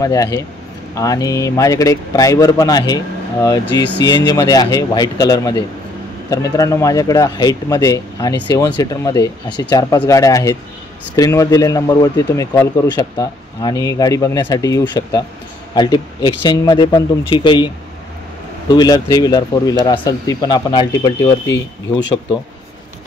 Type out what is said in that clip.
मध्ये आहे आणि माझ्याकडे एक ट्रायबर पण आहे, जी CNGमध्ये आहे, व्हाईट कलरमध्ये. तर मित्रांनो, माझ्याकडं हाईटमध्ये आणि 7 सीटरमध्ये असे 4-5 गाड्या आहेत. स्क्रीनवर दिलेल्या नंबरवरती तुम्ही कॉल करू शकता आणि गाडी बघण्यासाठी येऊ शकता. अल्टी एक्सचेंजमध्ये पण तुमची काही 2 wheeler, 3 wheeler, 4 wheeler असेल, ती पण आपण अल्टीपल्टीवरती घेऊ शकतो.